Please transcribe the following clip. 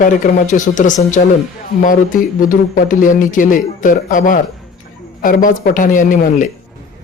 कार्यक्रमाचे सूत्रसंचालन मारुती बुद्रुक पाटील यांनी केले, तर आभार अरबाज पठाण यांनी मानले.